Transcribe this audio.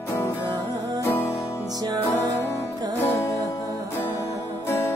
जाऊं कहाँ।